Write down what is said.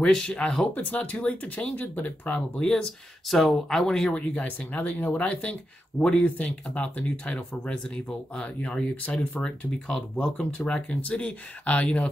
I hope it's not too late to change it, but it probably is. So I want to hear what you guys think. Now that you know what I think, what do you think about the new title for Resident Evil? Are you excited for it to be called Welcome to Raccoon City?